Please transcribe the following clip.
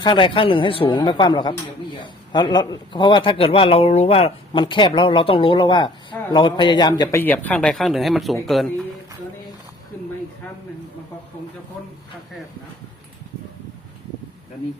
ข้างใดข้างหนึ่งให้สูงไม่คว่ำหรอกครับ ไม่เหยียบไม่เหยียบ แล้วเพราะว่าถ้าเกิดว่าเรารู้ว่ามันแคบแล้วเราต้องรู้แล้วว่า เราพยายามอย่าไปเหยียบข้างใดข้างหนึ่งให้มันสูงเกิน ตัวนี้ขึ้นมาอีกชั้นหนึ่งมันก็คงจะพ้นแคบนะ ตอนนี้